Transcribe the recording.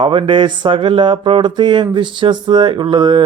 അവന്റെ സകല പ്രവൃത്തിയും വിശ്വസ്തതയുള്ളത്.